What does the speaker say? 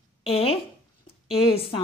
A. A.